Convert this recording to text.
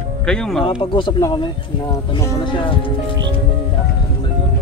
Kayo, ma'am. Nakapag-usap na kami. Natanong ko na siya kung ano man yung dapat. Ano.